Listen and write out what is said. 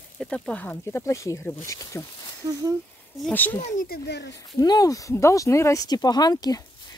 Это поганки, это плохие грибочки, Тём. Угу. Зачем они тогда растут? Ну, должны расти поганки.